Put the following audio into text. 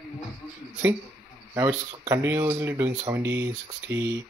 See, now it's continuously doing 70, 60.